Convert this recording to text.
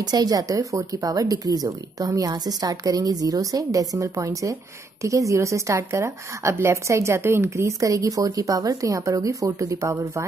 Side जाते हुए 4 की पावर डिक्रीज होगी। तो हम यहाँ से स्टार्ट करेंगे 0 से, डेसिमल पॉइंट से, ठीक है, 0 से स्टार्ट करा। अब लेफ्ट साइड जाते हुए इंक्रीज करेगी 4 की पावर, तो यहाँ पर होगी 4 to the power 1।